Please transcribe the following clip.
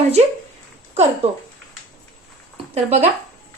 भाजी करतो. तर बघा.